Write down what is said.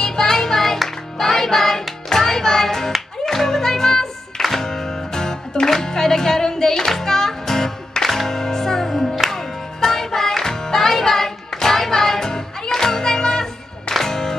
バイバイバイバイバイバイ。ありがとうございます。あともう一回だけあるんでいいですか？3、はい、バイバイバイバイバイバイ。ありがとうございます。